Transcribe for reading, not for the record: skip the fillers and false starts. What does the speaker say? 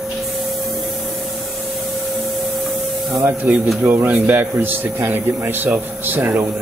I like to leave the drill running backwards to kind of get myself centered over the